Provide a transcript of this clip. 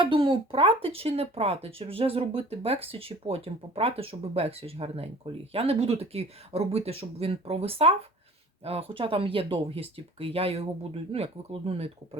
Думаю, прати чи не прати, чи вже зробити backstitch і потім попрати, щоб backstitch гарненько ліг. Я не буду таки робити, щоб він провисав, хоча там є довгі стібки, я його буду, ну, як викладну нитку.